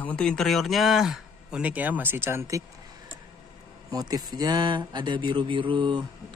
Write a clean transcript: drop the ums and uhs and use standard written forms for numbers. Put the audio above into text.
Untuk interiornya unik ya, masih cantik. Motifnya ada biru-biru.